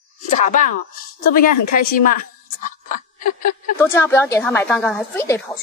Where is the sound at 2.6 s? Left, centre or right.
Centre.